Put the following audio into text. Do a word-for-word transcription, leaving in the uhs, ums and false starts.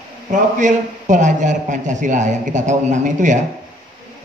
Profil pelajar Pancasila yang kita tahu enam itu ya.